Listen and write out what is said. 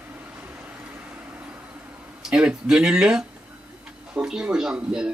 Evet, gönüllü. Okuyayım hocam bir kere.